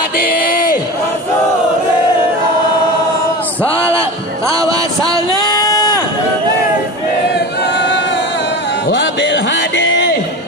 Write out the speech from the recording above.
Salat tawasalna wabil hadi.